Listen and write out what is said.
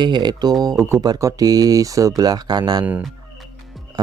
Yaitu logo barcode di sebelah kanan.